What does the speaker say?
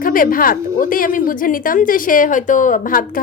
খাবে ভাত, ওতেই আমি বুঝে নিতাম যে সে হয়তো ভাত।